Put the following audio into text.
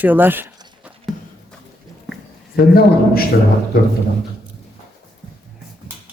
Yapıyorlar. Sen ne alırdın 3 tane, 4 tane?